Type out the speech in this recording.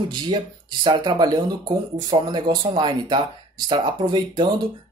Dia de estar trabalhando com o Fórmula Negócio Online, tá? De estar aproveitando.